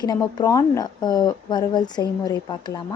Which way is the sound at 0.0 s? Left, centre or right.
Centre.